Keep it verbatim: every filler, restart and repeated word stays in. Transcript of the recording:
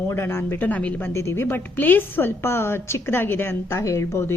ನೋಡೋಣ ಅಂದ್ಬಿಟ್ಟು ನಾವಿಲ್ಲಿ ಬಂದಿದ್ದೀವಿ. ಬಟ್ ಪ್ಲೇಸ್ ಸ್ವಲ್ಪ ಚಿಕ್ಕದಾಗಿದೆ ಅಂತ ಹೇಳ್ಬೋದು.